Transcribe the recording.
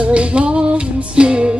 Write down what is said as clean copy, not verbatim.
Belong to.